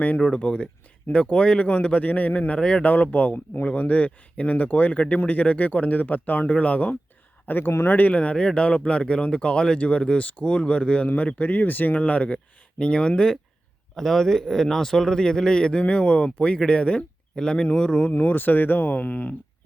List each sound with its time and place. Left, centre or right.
0.3 s speech: left
2.6 s speech: left
2.8 s speech: left
3.8 s speech: left
6.5 s speech: left
7.4 s speech: left
7.9 s speech: left
11.9 s speech: left
12.8 s speech: left
13.9 s a man's voice: centre; by 18.1 s left
18.2 s speech: left